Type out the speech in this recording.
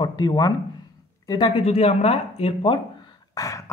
41। এটাকে যদি আমরা এরপর